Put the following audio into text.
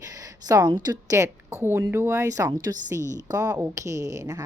2.7 คูณด้วย 2.4 ก็โอเคนะคะ